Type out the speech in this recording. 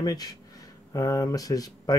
Image. This is